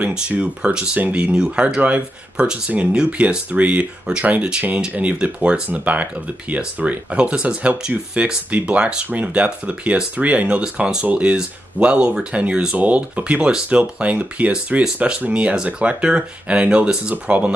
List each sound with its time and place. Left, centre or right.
0.0 s a sound: centre
0.3 s speech: right
1.3 s speech: centre
1.8 s speech: right